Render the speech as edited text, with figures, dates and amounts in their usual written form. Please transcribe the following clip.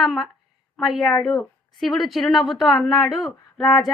ప్రసన్నమయ్యాడు. శివుడు చిరునవ్వుతో అన్నాడు, రాజా!